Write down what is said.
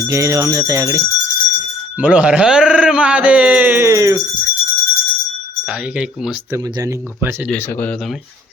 જગ્યાએ રહેવાનું છે ત્યાં આગળ. બોલો હર હર મહાદેવ. આવી કંઈક મસ્ત મજાની ગુફા છે, જોઈ શકો છો તમે.